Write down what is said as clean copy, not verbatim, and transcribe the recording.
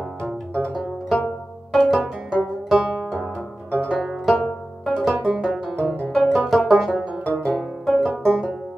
(no speech)